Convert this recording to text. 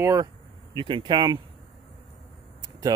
Or you can come to